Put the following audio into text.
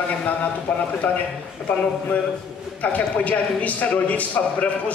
Na to pana pytanie. Panu, tak jak powiedziałem, minister rolnictwa wbrew